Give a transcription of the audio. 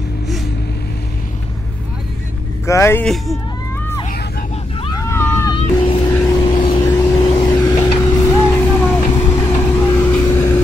Kai.